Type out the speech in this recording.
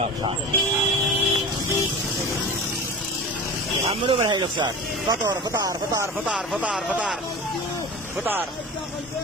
يحملوا بالهيلوكسات. فطور فطار فطار فطار فطار فطار فطار.